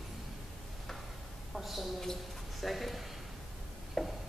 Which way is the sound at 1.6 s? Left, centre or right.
Centre.